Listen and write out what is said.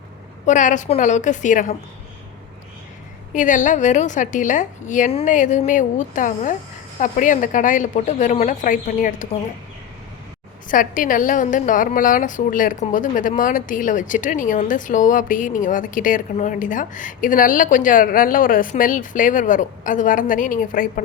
ஒரு அரை ஸ்பூன் அளவுக்கு சீரகம். இதெல்லாம் வெறும் சட்டியில் எண்ணெய் எதுவுமே ஊற்றாமல் அப்படியே அந்த கடாயில் போட்டு வெறுமனே ஃப்ரை பண்ணி எடுத்துக்கோங்க. சட்டி நல்லா வந்து நார்மலான சூடில் இருக்கும்போது மிதமான தீயில் வச்சுட்டு நீங்கள் வந்து ஸ்லோவாக அப்படியே நீங்கள் வதக்கிட்டே இருக்கணும் வேண்டியதான். இது நல்லா கொஞ்சம் நல்ல ஒரு ஸ்மெல் ஃப்ளேவர் வரும். அது வரந்தனே நீங்கள் ஃப்ரை பண்ண.